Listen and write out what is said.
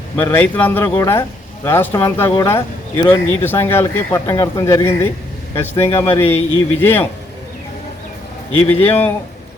మరి రైతులందరూ కూడా రాష్ట్రం అంతా కూడా ఈరోజు నీటి సంఘాలకి పట్టం కట్టడం జరిగింది. ఖచ్చితంగా మరి ఈ విజయం.